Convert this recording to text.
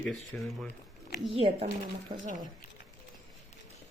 Ще немає. Є, там мама казала.